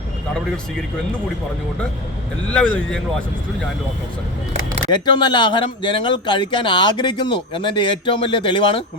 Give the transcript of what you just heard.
നടപടികൾ സ്വീകരിക്കും എന്ന് കൂടി പറഞ്ഞുകൊണ്ട് എല്ലാവിധ വിജയങ്ങളും ആശംസിച്ചുകൊണ്ട് ഞാൻ എന്റെ വാക്ക് അവസാനിപ്പിക്കുന്നു. ഏറ്റവും നല്ല ആഹാരം ജനങ്ങൾ കഴിക്കാൻ ആഗ്രഹിക്കുന്നു എന്നതിന്റെ ഏറ്റവും വലിയ തെളിവാണ്.